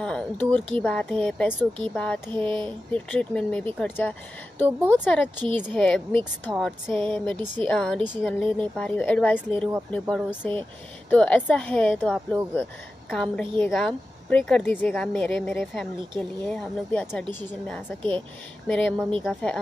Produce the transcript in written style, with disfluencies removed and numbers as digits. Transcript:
दूर की बात है, पैसों की बात है, फिर ट्रीटमेंट में भी खर्चा, तो बहुत सारा चीज़ है, मिक्स थॉट्स है। मैं डिसीजन ले नहीं पा रही हूँ, एडवाइस ले रही हूँ अपने बड़ों से। तो ऐसा है तो आप लोग काम रहिएगा, प्रे कर दीजिएगा मेरे फैमिली के लिए, हम लोग भी अच्छा डिसीजन में आ सके। मेरे मम्मी का।